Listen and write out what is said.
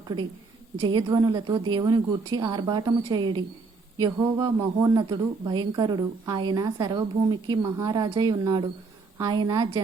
కొట్టుడి, జయధ్వనులతో దేవుని గూర్చి ఆర్భాటము చేయుడి. యెహోవా మహోన్నతుడు, భయంకరుడు. ఆయన సర్వభూమికి మహారాజై ఉన్నాడు. ఆయన.